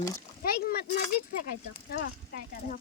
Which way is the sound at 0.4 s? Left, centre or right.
Left.